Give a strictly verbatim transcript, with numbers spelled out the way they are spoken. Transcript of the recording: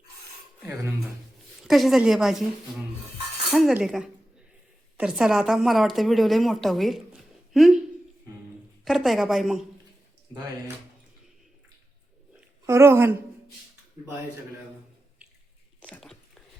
एक नंबर. कशी झाली आहे भाजी? एक नंबर. छान झाली का? तर चला, आता मला वाटतं व्हिडिओ लई मोठा होईल, हं? करताय का बाई मग? बाय. रोहन? बाय सगळ्यांना. चला.